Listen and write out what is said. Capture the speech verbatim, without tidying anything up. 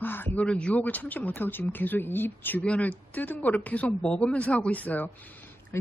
아, 이거를 유혹을 참지 못하고 지금 계속 입 주변을 뜯은 거를 계속 먹으면서 하고 있어요.